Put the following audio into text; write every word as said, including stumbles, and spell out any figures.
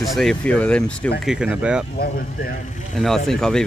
To see a few of them still kicking about, and I think I've even